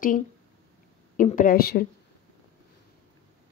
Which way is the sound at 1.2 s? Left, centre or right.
Left.